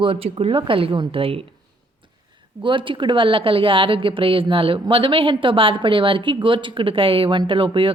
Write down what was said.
గోరుచిక్కుడులో కలిగి ఉంటాయి. గోరుచిక్కుడు వల్ల కలిగే ఆరోగ్య ప్రయోజనాలు: మధుమేహంతో బాధపడే వారికి గోరుచిక్కుడుకాయ వంటలు ఉపయోగ.